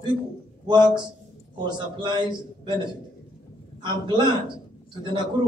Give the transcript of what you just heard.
Works or supplies benefit. I'm glad to the Nakuru.